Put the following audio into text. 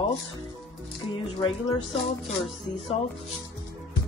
You can use regular salt or sea salt.